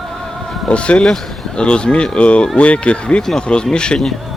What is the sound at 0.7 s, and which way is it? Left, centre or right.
Speech, left.